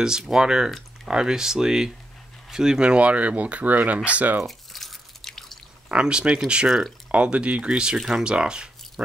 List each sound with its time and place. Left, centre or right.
0.0 s speech: centre; by 4.4 s right
4.5 s drip: centre
5.9 s speech: centre